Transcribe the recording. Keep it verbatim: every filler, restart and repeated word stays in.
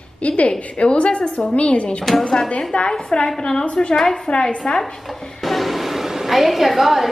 E deixo. Eu uso essas forminhas, gente, pra usar dentro da air fry, pra não sujar a air fry, sabe? Aí aqui agora,